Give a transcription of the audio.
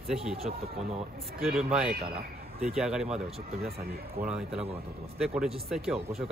ぜひちょっとこの作る前から出来上がりまでをちょっと皆さんにご覧いただこうかと思ってます。で、これ実際今日ご紹介。